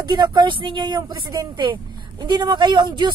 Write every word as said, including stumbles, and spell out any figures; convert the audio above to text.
Gina-curse ninyo yung presidente. Hindi naman kayo ang Diyos.